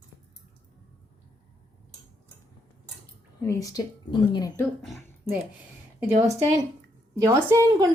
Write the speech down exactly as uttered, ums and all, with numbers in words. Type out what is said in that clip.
Waste ഇങ്ങനെ ഇട്ടു. ഇതേ ജോസ്ചായൻ ജോസ്ചായൻ കൊണ്ട്.